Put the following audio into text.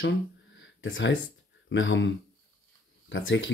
Schon. Das heißt, wir haben tatsächlich